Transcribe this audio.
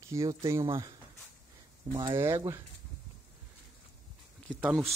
Aqui eu tenho uma égua que tá no